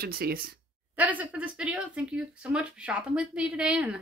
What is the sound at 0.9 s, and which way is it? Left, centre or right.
Speech, centre.